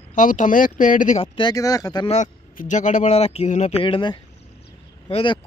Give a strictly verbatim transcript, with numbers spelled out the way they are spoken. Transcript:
अब तुम्हें एक पेड़ दिखाते हैं, कितना खतरनाक जकड़ बना रखी उसने पेड़ ने। ये देखो।